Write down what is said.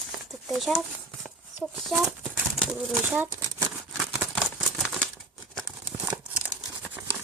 두께샷, 속샷, 우르르샷.